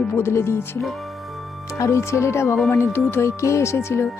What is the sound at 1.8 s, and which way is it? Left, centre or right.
Speech, left.